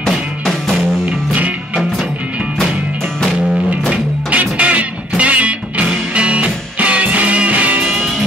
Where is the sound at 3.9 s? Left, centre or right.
Right.